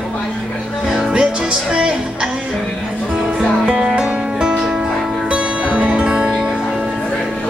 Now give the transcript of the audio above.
Richest man I know.